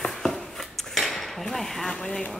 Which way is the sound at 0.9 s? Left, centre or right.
Centre.